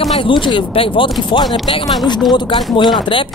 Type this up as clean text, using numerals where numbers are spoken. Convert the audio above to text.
Mais loot, pega, volta aqui fora, né? Pega mais loot do outro cara que morreu na trap.